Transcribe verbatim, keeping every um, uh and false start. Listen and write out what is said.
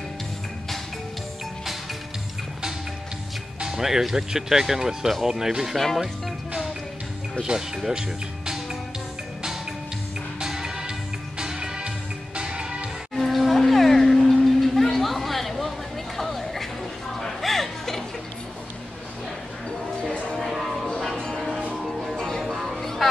Want your picture taken with the Old Navy family? Yeah, let's go to the Old Navy. Where's Lester? There she is. Color. I don't want one. It won't let me color.